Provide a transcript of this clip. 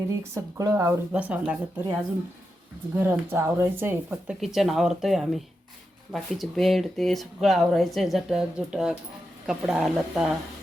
सगळं आवरीत बसावं लागत, तरी अजून घरांचं आवरायचं आहे. फक्त किचन आवरतोय आम्ही, बाकीचे बेड ते सगळं आवरायचं आहे, झटक झुटक, कपडा लत्ता.